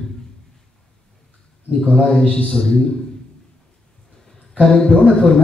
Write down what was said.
Nicolae și Sorin, care împreună formează